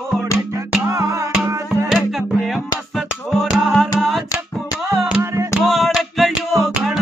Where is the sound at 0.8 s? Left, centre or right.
Right.